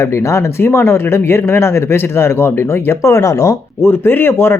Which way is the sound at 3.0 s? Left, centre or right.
Left.